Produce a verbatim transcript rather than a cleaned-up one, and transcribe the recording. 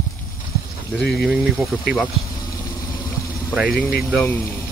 This is giving me for fifty bucks. Pricing भी एकदम।